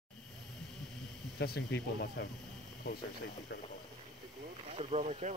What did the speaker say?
Testing people must have closer safety protocols. Should've brought my camera.